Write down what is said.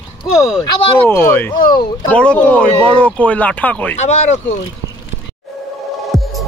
কই? কই? বড় কই, বড় কই, লাঠা কই, আবারও কই।